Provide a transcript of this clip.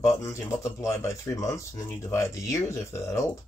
Buttons, you multiply by 3 months, and then you divide the years if they're that old.